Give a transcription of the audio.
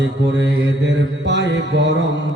করে এদের পায়ে গরম।